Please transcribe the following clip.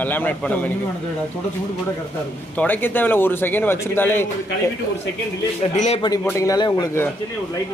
Laminate பண்ண மாதிரி. தொடச்சு மட்டும் போட்டால் கரெக்டாக இருக்கும். தொடக்க தேவையில்ல, ஒரு செகண்ட் வச்சிருந்தாலே. கழுவிட்டு ஒரு செகண்ட் டிலே பண்ணி போட்டிங்கனாலே உங்களுக்கு. ஒரு லைட்.